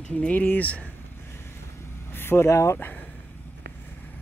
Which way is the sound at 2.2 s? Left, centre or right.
Left.